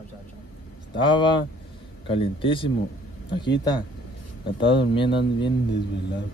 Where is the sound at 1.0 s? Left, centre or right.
Centre.